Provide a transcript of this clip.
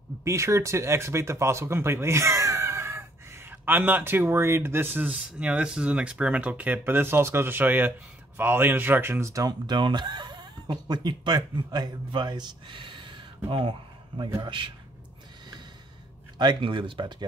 Be sure to excavate the fossil completely. I'm not too worried. This is, you know, this is an experimental kit, but this also goes to show you, follow the instructions. Don't lead by my advice. Oh my gosh. I can glue this back together.